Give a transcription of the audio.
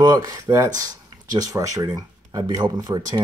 Book, that's just frustrating. I'd be hoping for a 10.